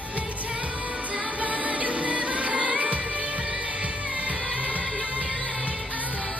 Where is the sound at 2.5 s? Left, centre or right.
Right.